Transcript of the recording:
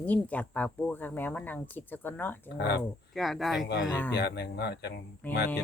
ยินจากปากปู่คักแม่มานั่งคิดซะก่อนเนาะจังเว้า จ้าได้ จังว่า ค่ะ อีกอย่างหนึ่งเนาะจังมาติด